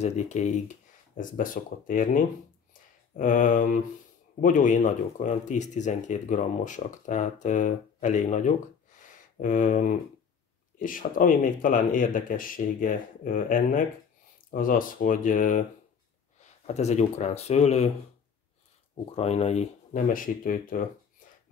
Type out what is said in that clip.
10-éig ez beszokott érni. Bogyói nagyok, olyan 10-12 grammosak, tehát elég nagyok. És hát ami még talán érdekessége ennek, az az, hogy hát ez egy ukrán szőlő, ukrajnai nemesítőtől.